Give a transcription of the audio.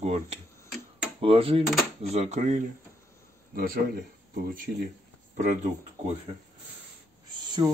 Горки. Положили, закрыли, нажали, получили продукт кофе. Все.